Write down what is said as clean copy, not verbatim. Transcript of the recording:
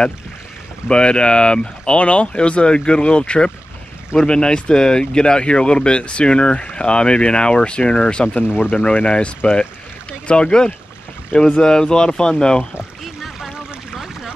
But all in all, it was a good little trip. Would have been nice to get out here a little bit sooner, maybe an hour sooner or something would have been really nice, but it's all good. It was a lot of fun though. Eaten up by a whole bunch of bugs though.